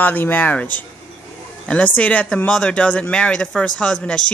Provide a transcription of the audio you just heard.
Marriage. And let's say that the mother doesn't marry the first husband that she